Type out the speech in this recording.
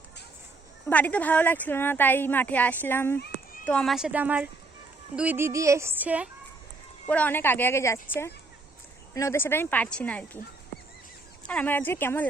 বাড়িতে ভালো লাগছিল না, তাই মাঠে আসলাম। তো আমার সাথে আমার দুই দিদি এসছে, ওরা অনেক আগে আগে যাচ্ছে, মানে ওদের সাথে আমি পারছি না আর কি। আর আমার আজকে কেমন।